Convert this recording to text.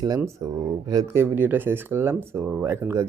So প্রসাদ খেয়ে ভিডিওটা শেষ করলাম। সো এখনকার।